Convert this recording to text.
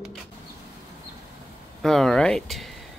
All right.